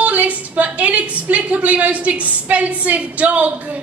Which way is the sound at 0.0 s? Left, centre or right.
Right.